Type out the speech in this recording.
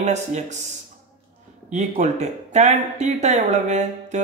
Minus x equal to tan theta எவ்வளவு?